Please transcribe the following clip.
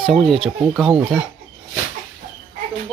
Xong gì chỉ cũng có hông thế.